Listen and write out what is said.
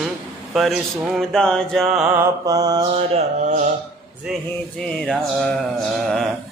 फरसूदा जा पारा हिजरा।